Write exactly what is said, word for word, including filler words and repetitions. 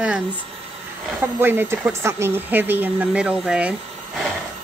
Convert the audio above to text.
Probably need to put something heavy in the middle there.